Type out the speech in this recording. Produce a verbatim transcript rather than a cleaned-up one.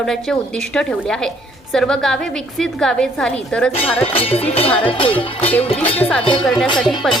उद्दिष्ट ठेवले आहे. सर्व गावे विकसित गावे झाली तरच भारत विकसित भारत होईल. हे उद्दिष्ट साध्य करण्यासाठी.